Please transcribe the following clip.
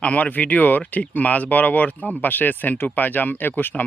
আমার ভিডিওর ঠিক মাঝ বরাবর বাম পাশে সেন্টু পাইজাম 21 নম্বর।